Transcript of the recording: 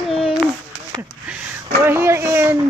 We're here in